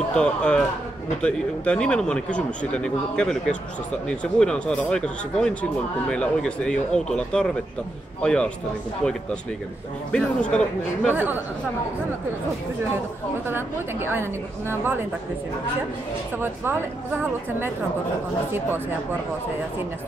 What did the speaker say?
Mutta tämä nimenomainen kysymys siitä niin kuin kävelykeskustasta, niin se voidaan saada aikaiseksi vain silloin, kun meillä oikeasti ei ole autolla tarvetta ajaa sitä niin kuin poikittaisliikennettä. Meillähän on, kato, Sano kysyä, koska tämä on kuitenkin aina niin kuin, nämä on valintakysymyksiä. Kun sä haluat sen metron tuosta tuonne Sipooseen ja Porvooseen ja sinne.